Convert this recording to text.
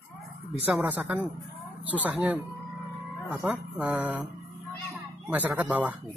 Bisa merasakan susahnya masyarakat bawah. Gitu.